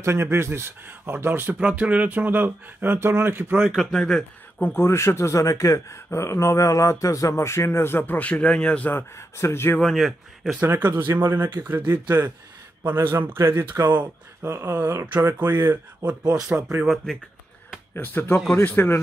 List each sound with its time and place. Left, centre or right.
0.0 s speech: right
1.6 s speech: centre
3.6 s speech: centre
3.9 s speech: centre
4.7 s speech: left; by 8.9 s centre
8.9 s speech: left
9.8 s speech: centre
10.6 s speech: right
16.2 s speech: right
16.8 s speech: centre
17.9 s speech: left